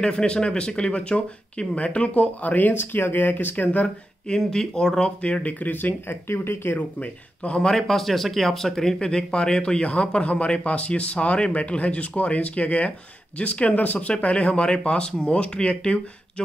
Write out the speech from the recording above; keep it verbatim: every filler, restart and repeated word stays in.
Definition है basically बच्चों कि मेटल को अरेंज किया गया है किसके अंदर, in the order of their decreasing activity के रूप में। तो हमारे पास जैसा कि आप स्क्रीन पे देख पा रहे हैं, तो यहाँ पर हमारे पास ये सारे मेटल हैं जिसको अरेंज किया गया है, जिसके अंदर सबसे पहले हमारे पास मोस्ट रिएक्टिव जो।